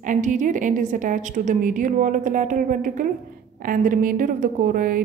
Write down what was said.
Anterior end is attached to the medial wall of the lateral ventricle, and the remainder of the choroid